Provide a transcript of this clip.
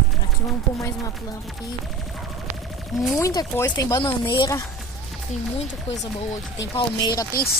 Aqui vamos pôr mais uma planta aqui. Muita coisa, tem bananeira. Tem muita coisa boa aqui. Tem palmeira, tem.